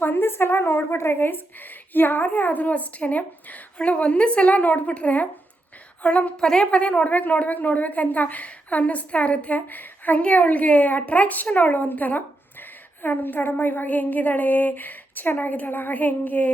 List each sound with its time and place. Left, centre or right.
0.0 s a woman's voice: left